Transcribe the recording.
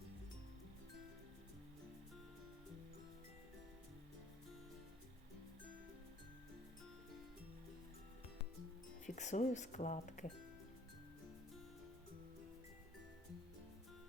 Фіксую складки.